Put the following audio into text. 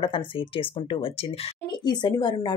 తను షేర్ చేసుకుంటూ వచ్చింది. ఈ శనివారం నాడు.